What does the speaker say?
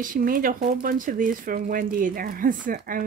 She made a whole bunch of these for Wendy, and I